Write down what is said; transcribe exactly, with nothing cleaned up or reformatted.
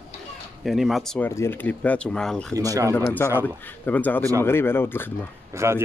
يعني مع التصوير ديال الكليبات ومع الخدمة. دابا انت غادي دابا انت غادي للمغرب على ود الخدمة. غادي.